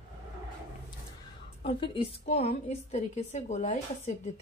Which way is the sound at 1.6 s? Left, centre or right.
Left.